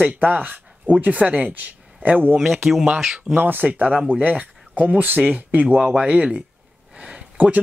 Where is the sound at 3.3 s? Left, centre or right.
Right.